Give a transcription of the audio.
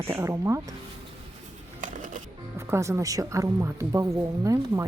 Аромат. Вказано, що аромат бавовни має.